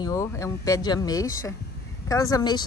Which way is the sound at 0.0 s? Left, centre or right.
Centre.